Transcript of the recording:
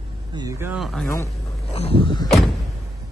There you go, hang on.